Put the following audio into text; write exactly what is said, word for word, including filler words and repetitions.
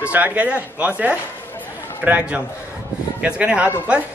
तो स्टार्ट किया जाए, कौन से है ट्रैक जंप। कैसे करें, हाथ ऊपर।